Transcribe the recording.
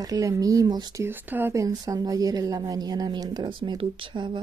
Darle mimos, tío. Estaba pensando ayer en la mañana mientras me duchaba.